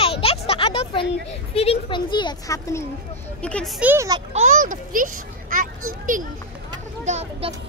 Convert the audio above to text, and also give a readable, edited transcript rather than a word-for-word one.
That's the other feeding frenzy that's happening. You can see like all the fish are eating the.